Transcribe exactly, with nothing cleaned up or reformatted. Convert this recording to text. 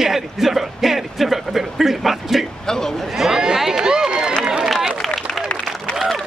Hello. Okay. Okay.